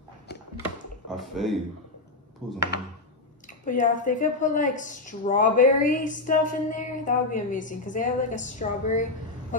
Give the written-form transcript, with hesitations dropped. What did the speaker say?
I feel you. Put some. But yeah, if they could put like strawberry stuff in there, that would be amazing. Because they have like a strawberry.